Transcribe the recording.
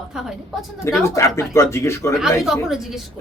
কথা হয়নি, পছন্দ নাও হতে কিন্তু আপনি পারে। জিজ্ঞেস করেন নাই? আমি কখনো জিজ্ঞেস।